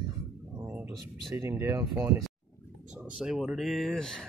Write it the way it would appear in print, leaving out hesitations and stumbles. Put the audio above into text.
I'll just sit him down, find this. So I'll see what it is.